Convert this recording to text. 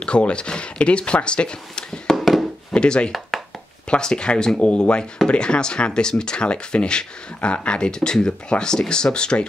Call it. It is plastic. It is a plastic housing all the way, but it has had this metallic finish added to the plastic substrate.